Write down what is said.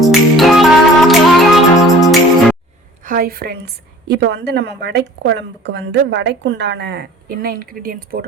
Hi friends, இப்போ வந்து நம்ம வடை குழம்புக்கு வந்து வடைக்குண்டான என்ன இன்க்ரீடியன்ட்ஸ்.